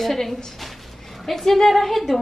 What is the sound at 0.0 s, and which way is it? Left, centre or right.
A woman's voice, centre.